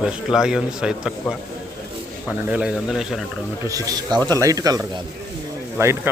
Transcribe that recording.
Best లాగే ఉంది, size తక్కువ. 12,500 వేసారంట. రోమియో 26. కాకపోతే లైట్ కలర్ కాదు, లైట్ కలర్.